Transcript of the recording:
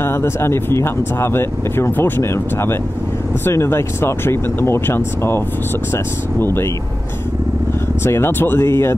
And if you happen to have it, if you're unfortunate enough to have it, the sooner they can start treatment, the more chance of success will be. So yeah, that's what the